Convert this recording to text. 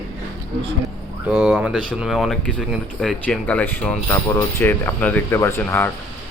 তো আমাদের শোরুমে অনেক কিছু কিন্তু চেন কালেকশন, তারপর হচ্ছে আপনারা দেখতে পাচ্ছেন হার।